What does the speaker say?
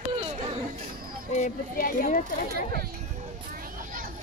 Eh, Putri Alia.